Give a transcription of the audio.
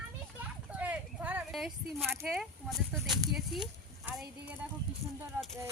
এসছি মাঠে, তোমাদের তো দেখিয়েছি। আর এইদিকে দেখো কি সুন্দর।